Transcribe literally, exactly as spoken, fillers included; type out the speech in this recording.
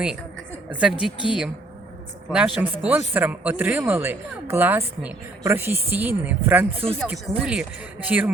Завдяки нашим спонсорам отримали класні професійні французькі кулі фірми.